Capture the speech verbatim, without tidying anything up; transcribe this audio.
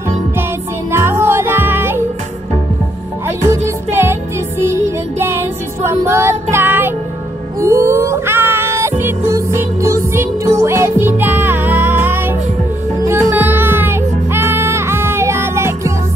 Been dancing our whole life. You just beg to see them dance just one more time. Ooh, I see you, see you, see you every night. No, my, I, I, I like your.